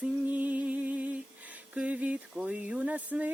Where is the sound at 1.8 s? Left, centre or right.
Right.